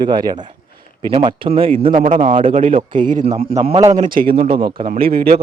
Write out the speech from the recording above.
കാര്യമാണ്. പിന്നെ മറ്റൊന്ന്, ഇന്ന് നമ്മുടെ നാടുകളിലൊക്കെ ഈ നമ്മളങ്ങനെ ചെയ്യുന്നുണ്ടോ നോക്കുക. നമ്മൾ ഈ വീഡിയോ.